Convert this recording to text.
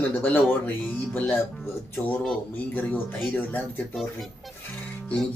വല്ല ഓർഡർ ഈ വല്ല ചോറോ മീൻകറിയോ തൈരോ എല്ലാം വെച്ചിട്ട് ഓർഡർ ചെയ്യും. എനിക്ക്.